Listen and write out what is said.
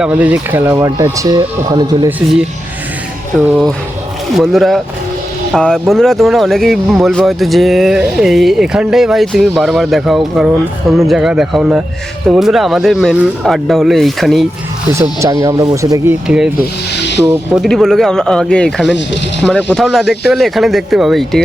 আমাদের যে খেলা মাঠটা আছে ওখানে চলে এসেছি। তো বন্ধুরা, আর বন্ধুরা তোমরা অনেকেই বলবে হয়তো যে এই এখানটাই ভাই তুমি বারবার দেখাও, কারণ অন্য জায়গা দেখাও না। তো বন্ধুরা, আমাদের মেন আড্ডা হলো এইখানেই, এসব চাঙ্গে আমরা বসে থাকি, ঠিক আছে। তো প্রতিটি ব্লগে আমাকে এখানে মানে কোথাও না দেখতে পেলে এখানে দেখতে পাবেই, ঠিক।